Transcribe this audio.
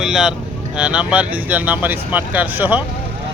কুমিল্লার number, digital number, smart card সহ।